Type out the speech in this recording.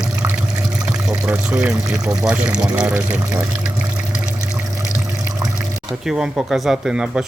Попрацюємо і побачимо на результат. Хотів вам показати на бачку.